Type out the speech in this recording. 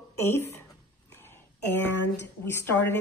8th, and we started